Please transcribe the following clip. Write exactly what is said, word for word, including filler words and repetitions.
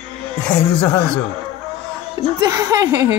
That is awesome. Dang.